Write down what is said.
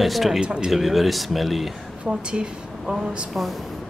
Extract it, it will be very smelly. Four teeth all spoiled.